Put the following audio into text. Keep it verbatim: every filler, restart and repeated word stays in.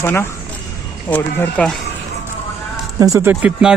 बना। और इधर का देख सकते हैं कितना।